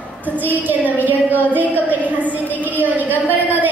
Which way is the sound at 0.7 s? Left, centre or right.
Right.